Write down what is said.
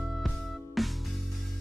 (no speech)